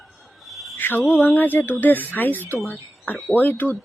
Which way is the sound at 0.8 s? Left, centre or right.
Left.